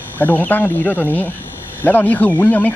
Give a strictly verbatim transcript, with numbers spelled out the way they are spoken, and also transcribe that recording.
กระโดงตั้งดีด้วยตัวนี้ แล้วตอนนี้คือวุ้นยังไม่